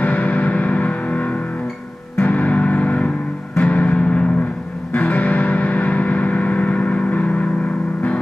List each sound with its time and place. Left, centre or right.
0.0 s music: left